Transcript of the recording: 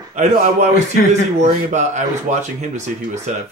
I know. I was too busy worrying about. I was watching him to see if he was set up.